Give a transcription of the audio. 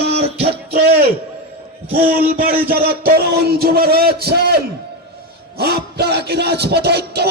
ক্ষেত্রে ফুলবাড়ি যারা তরুণ যুবা রয়েছেন, আপনারা কি রাজপথে?